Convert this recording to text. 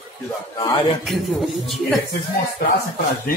Aqui da área. Queria que vocês mostrassem pra gente.